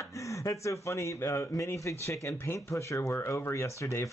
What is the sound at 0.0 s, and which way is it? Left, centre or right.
Speech, left.